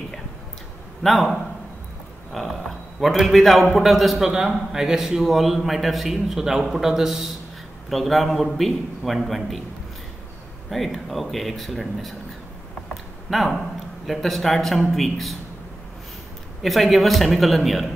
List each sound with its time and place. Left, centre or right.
1.0 s a man's voice: centre
4.3 s a man's voice: centre
10.7 s a man's voice: centre
13.3 s a man's voice: centre
16.6 s a man's voice: centre